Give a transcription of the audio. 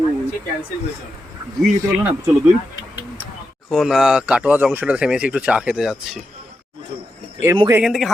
দুই নিতে পারলে না, চলো দুই। এখন কাটোয়া জংশনে থেমেছি, একটু চা খেতে যাচ্ছি। এর মুখে এখান থেকে।